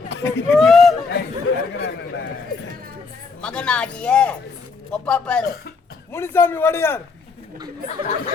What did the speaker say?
மகனாகிய ஒப்பா பேரு முனிசாமி வடியார்.